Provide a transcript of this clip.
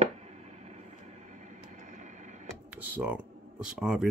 So it's obvious.